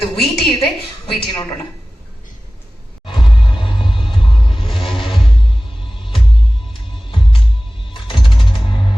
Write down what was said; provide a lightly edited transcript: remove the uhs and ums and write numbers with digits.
VT ಇದೆ, VT ನೋಡೋಣ.